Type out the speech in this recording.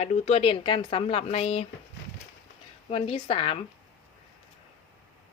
มาดูตัวเด่นกันสำหรับใน วันที่3